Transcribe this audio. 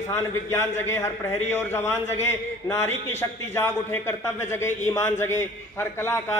किसान विज्ञान जगे, हर प्रहरी और जवान जगे, नारी की शक्ति जाग उठे, कर्तव्य जगे, ईमान जगे, हर कलाकार।